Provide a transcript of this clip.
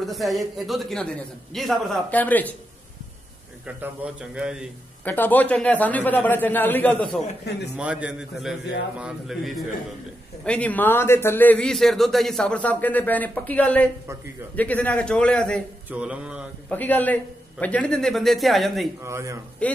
دسیا جے ایہہ ددھ کنا دینے سن جی صابر صاحب کیمرے چ۔ ایہہ کٹا بہت چنگا ہے جی۔ کٹا بہت چنگا ہے، سانوں وی پتہ بڑا چنگا۔ اگلی گل دسو۔ ماں جاندی تھلے وی، ماں تھلے 20 سیر ددھ ہے۔ ایہدی ماں دے تھلے 20 سیر ددھ ہے جی، صابر صاحب کہندے پئے نیں۔ پکی گل اے؟ پکی گل۔ جے کسے نے آ کے چو لیا تے؟ چو لون آ کے۔ پکی گل اے؟ بھجن نہیں دیندے، بندے ایتھے آ جاندے ہی۔ آ جان۔ ایہہ۔